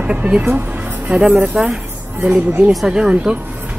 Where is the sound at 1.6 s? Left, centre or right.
Centre.